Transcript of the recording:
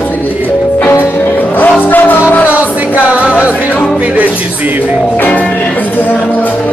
Conosco la sviluppi decisivi.